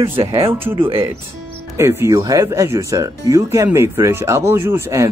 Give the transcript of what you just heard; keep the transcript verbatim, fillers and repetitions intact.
Here's how to do it. If you have a juicer, you can make fresh apple juice and